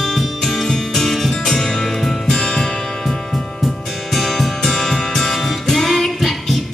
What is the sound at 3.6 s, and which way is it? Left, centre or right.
Music, centre.